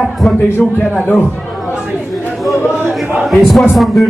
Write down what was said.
Protégé au Canada. Et 62.